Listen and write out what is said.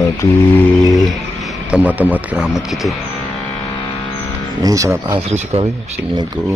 Di tempat-tempat keramat gitu. Ini sangat asri sekali. Assalamualaikum.